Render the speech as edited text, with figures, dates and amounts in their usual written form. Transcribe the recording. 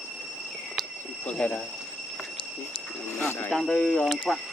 ចាំទៅខ្វាក់។